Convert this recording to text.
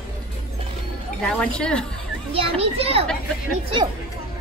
That one too. Yeah, me too. Me too.